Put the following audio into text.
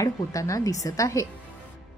होताना दिसत आहे.